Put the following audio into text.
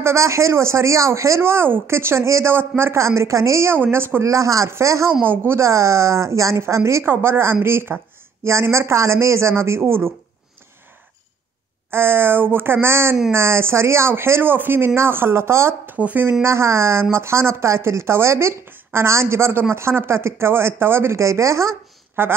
بقى حلوة سريعة وحلوة. و KitchenAid دوت ماركة أمريكانية والناس كلها عارفاها وموجودة يعني في أمريكا وبره أمريكا، يعني ماركة عالمية زي ما بيقولوا. وكمان سريعة وحلوة، وفي منها خلاطات وفي منها المطحنة بتاعت التوابل. أنا عندي برضو المطحنة بتاعت التوابل جايباها. هبقى.